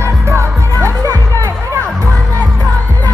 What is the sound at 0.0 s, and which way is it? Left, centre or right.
Music, right.